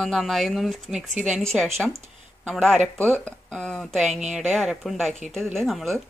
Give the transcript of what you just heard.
നന്നായി ഒന്ന് മിക്സ് ചെയ്തതിന് ശേഷം നമ്മുടെ അരപ്പ്, തേങ്ങയുടെ അരപ്പ് ഉണ്ടാക്കിയിട്ട് ഇതിൽ നമ്മൾ